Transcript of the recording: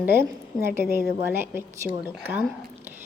എന്നിട്ട് ഇത് ഇതുപോലെ വെച്ച് കൊടുക്കാം.